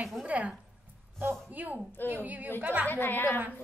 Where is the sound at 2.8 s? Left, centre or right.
Left.